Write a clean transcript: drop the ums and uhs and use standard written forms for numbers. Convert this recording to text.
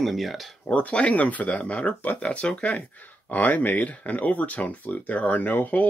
Them yet, or playing them for that matter, but that's okay. I made an overtone flute. There are no holes.